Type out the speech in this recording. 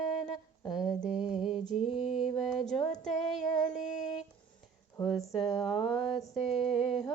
ಅದೇ ಜೀವ ಜೊತೆಯಲಿ ಹೊಸ ಆಸೆ.